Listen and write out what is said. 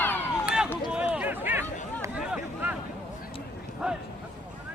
누구야 그거?